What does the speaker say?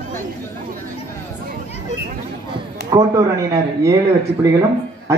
கோட்டூர் அணியினர் 7 வெற்றி புள்ளிகளும்.